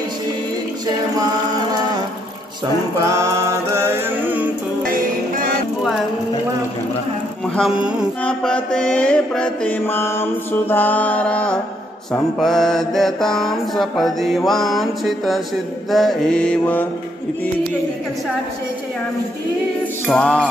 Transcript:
शिक्ष्यमाणा सम्पादयन्तु। हं पते प्रतिमां सुधारा सम्पद्यतां सपदि वाञ्छितसिद्ध एव इति कलशाभिषेचयामि। स्वा।